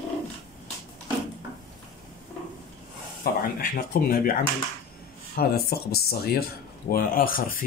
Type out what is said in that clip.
طبعا إحنا قمنا بعمل هذا الثقب الصغير وآخر في.